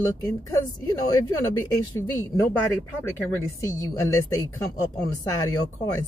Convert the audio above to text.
Looking, because, you know, if you're in a big SUV, nobody probably can really see you unless they come up on the side of your car and